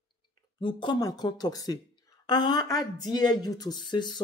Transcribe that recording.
You come and come talk say, ah, I dare you to say.